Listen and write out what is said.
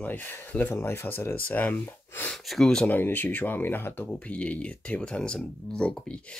Living life as it is. School's annoying as usual. I mean, I had double PE, table tennis and rugby.